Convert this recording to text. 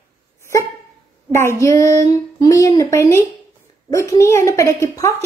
សិទ្ធិដែលយើងមាននៅពេលនេះដូចគ្នានៅពេលដែលគេផុស។